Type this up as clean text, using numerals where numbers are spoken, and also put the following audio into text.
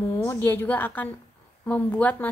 Dia juga akan membuat